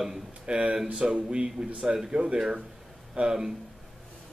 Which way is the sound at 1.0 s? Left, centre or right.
Right.